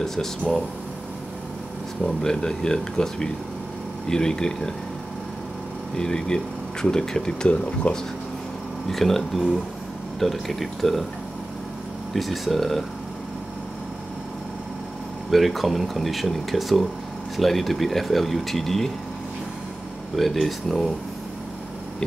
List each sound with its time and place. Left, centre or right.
0.0 s speech: centre
2.2 s speech: centre
5.9 s speech: centre
7.9 s speech: left
8.8 s speech: centre
12.1 s speech: centre
15.3 s speech: centre
20.2 s speech: centre